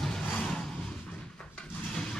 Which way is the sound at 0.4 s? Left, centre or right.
Left.